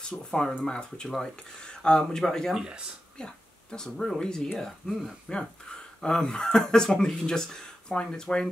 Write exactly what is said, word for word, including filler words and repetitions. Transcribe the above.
Sort of fire in the mouth, which you like. Um, would you buy it again? Yes. Yeah, that's a real easy yeah, isn't it? Yeah. Um, that's one that you can just find its way into.